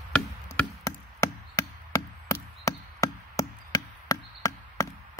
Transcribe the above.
(no speech)